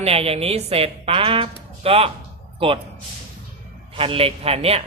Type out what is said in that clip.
แผนกอย่างนี้เสร็จปั๊บก็กด แผ่นเหล็กแผ่นเนี้ย